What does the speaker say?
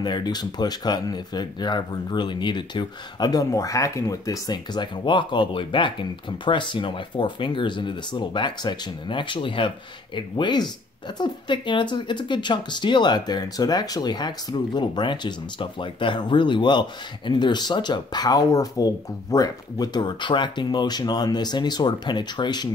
There, do some push cutting if I ever really needed to. I've done more hacking with this thing because I can walk all the way back and compress, you know, my four fingers into this little back section and actually have, it weighs, that's a thick, you know, it's a good chunk of steel out there. And so it actually hacks through little branches and stuff like that really well. And there's such a powerful grip with the retracting motion on this, any sort of penetration.